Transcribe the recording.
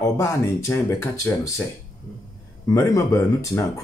Ɔbaa ne nkyɛn bɛka kyerɛɛ no sɛ, Mmarima baanu tenaa.